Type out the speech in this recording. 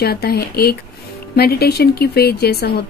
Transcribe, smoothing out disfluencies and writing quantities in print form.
जाता है। एक मेडिटेशन की फेज जैसा होता।